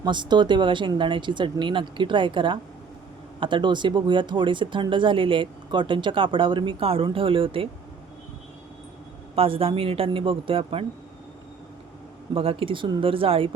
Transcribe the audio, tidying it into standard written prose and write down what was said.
मस्त होते बघा शेंगदाण्याची चटणी, नक्की ट्राय करा. आता डोसे बघूया, थोडेसे थंड झालेले आहेत. कॉटनच्या कापडावर मी काढून ठेवले होते. 5-10 मिनिटांनी बघतोय आपण. बघा किती सुंदर जाळी.